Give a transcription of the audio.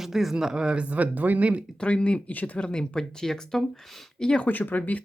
Завжди з двойним, тройним і четверним подтекстом. І я хочу пробігти.